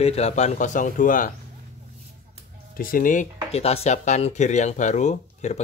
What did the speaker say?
802. Di sini kita siapkan gear yang baru, gear.